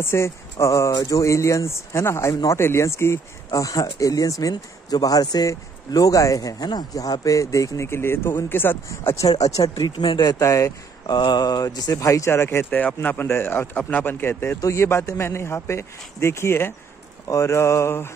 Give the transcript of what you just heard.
से जो एलियंस है ना, I mean not aliens की, एलियंस मीन जो बाहर से लोग आए हैं, है ना, यहाँ पे देखने के लिए, तो उनके साथ अच्छा अच्छा ट्रीटमेंट रहता है, जिसे भाईचारा कहते हैं, अपनापन अपनापन कहते हैं। तो ये बातें मैंने यहाँ पे देखी है। और।